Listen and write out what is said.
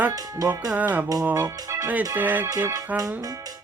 กบ่กล้าบอก ได้แต่เก็บขัง